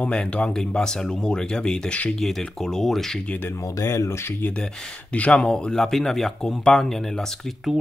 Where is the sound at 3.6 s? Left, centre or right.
Left.